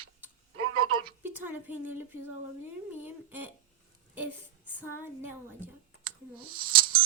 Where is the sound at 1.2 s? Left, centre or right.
Centre.